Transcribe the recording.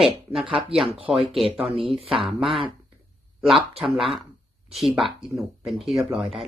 นะครับ อย่าง CoinGate ตอนนี้สามารถ รับชำระ ชิบะอินุเป็นที่เรียบร้อยได้